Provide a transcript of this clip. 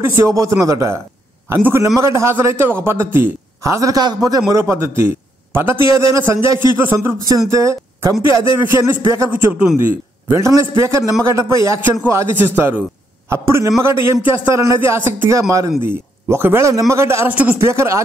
Notice ఇవ్వబోతున్నదట. అందుకు నిమ్మగడ్డ హాజరైతే ఒక పద్ధతి, హాజరు కాకపోతే మరో పద్ధతి. పద్ధతి ఏదైనా సంజాయిషీతో సంతృప్తి చెందితే కమిటీ అదే విషయాన్ని స్పీకర్కు చెబుతుంది. వెంటనే స్పీకర్ నిమ్మగడ్డపై యాక్షన్కు ఆదేశిస్తారు. అప్పుడు నిమ్మగడ్డ ఏం చేస్తారనేది ఆసక్తిగా మారింది. ఒకవేళ నిమ్మగడ్డ అరెస్టుకు స్పీకర్